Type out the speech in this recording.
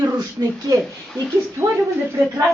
Рушники, які створювали прекрасні.